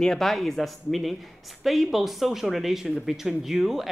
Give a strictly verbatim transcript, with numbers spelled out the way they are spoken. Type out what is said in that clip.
Nearby is a meaning stable social relations between you.